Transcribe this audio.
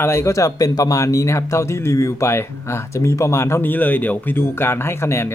อะไรก็จะเป็นประมาณนี้นะครับ เท่าที่รีวิวไปจะมีประมาณเท่านี้เลยเดี๋ยวไปดูการให้คะแนน